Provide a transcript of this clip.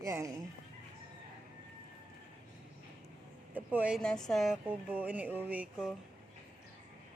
Yan. Ito po ay nasa kubo, iniuwi ko.